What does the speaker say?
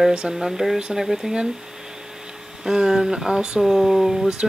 And numbers and everything in. And I also was doing